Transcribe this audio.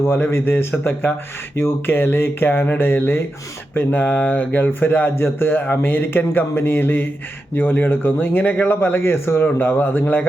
അതുപോലെ വിദേശത്തൊക്കെ UK-യിൽ, കാനഡയിൽ, പിന്നെ ഗൾഫ് രാജ്യത്ത് അമേരിക്കൻ കമ്പനിയിൽ ജോലിയെടുക്കുന്നു. ഇങ്ങനെയൊക്കെയുള്ള പല കേസുകളുണ്ടാവും. അതുങ്ങളെയൊക്കെ.